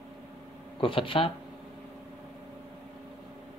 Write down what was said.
của Phật Pháp.